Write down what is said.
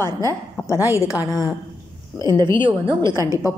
பாருங்கள். அப்போ தான் இதுக்கான இந்த வீடியோ வந்து உங்களுக்கு கண்டிப்பாக.